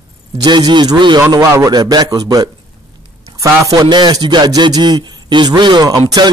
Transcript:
JG is real. I don't know why I wrote that backwards, but 5-4 Nash, you got JG is real. I'm telling